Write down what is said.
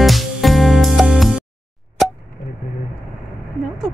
Peraí, peraí, peraí. Não tô.